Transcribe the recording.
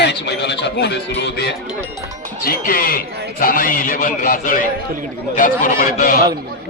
Match मैदानाच्या आतमध्ये सुरू होते. GK Janai 11 Rajale, त्याचबरोबर इथं.